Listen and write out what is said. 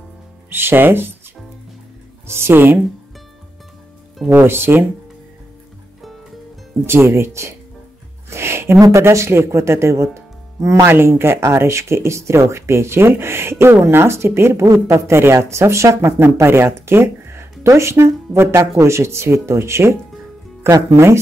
6, 7, 8, 9. И мы подошли к вот этой вот маленькой арочке из 3 петель. И у нас теперь будет повторяться в шахматном порядке точно вот такой же цветочек, как мы